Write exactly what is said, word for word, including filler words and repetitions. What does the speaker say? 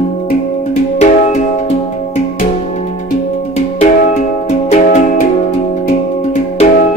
(no speech)